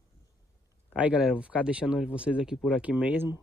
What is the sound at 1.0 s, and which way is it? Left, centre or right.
Speech, centre.